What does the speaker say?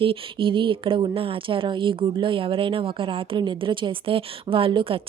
ఇది ఇక్కడ ఉన్న ఆచారం. ఈ గుడిలో ఎవరైనా ఒక రాత్రి నిద్ర చేస్తే వాళ్ళు.